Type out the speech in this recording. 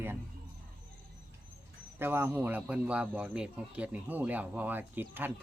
แต่ว่าฮู้แล้วเพิ่นว่าบอกเลข67นี่ฮู้แล้วเพราะว่าจิตท่าน